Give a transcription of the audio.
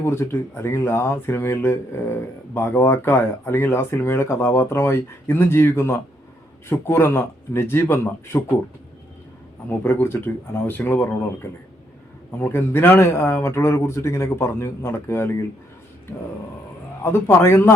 കുറിച്ചിട്ട് അല്ലെങ്കിൽ ആ സിനിമയിൽ ഭാഗവാക്കായ അല്ലെങ്കിൽ ആ സിനിമയുടെ കഥാപാത്രമായി ഇന്നും ജീവിക്കുന്ന ഷുക്കൂർ എന്ന നജീബ് എന്ന ഷുക്കൂർ, ആ മൂപ്പരെ കുറിച്ചിട്ട് അനാവശ്യങ്ങൾ പറഞ്ഞുകൊണ്ട് നടക്കല്ലേ? നമ്മൾക്ക് എന്തിനാണ് മറ്റുള്ളവരെ കുറിച്ചിട്ട് ഇങ്ങനെയൊക്കെ പറഞ്ഞ് നടക്കുക? അല്ലെങ്കിൽ അത് പറയുന്ന